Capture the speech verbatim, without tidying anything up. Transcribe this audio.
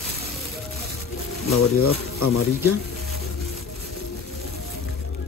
La variedad amarilla.